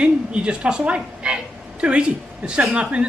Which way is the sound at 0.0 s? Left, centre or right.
Right.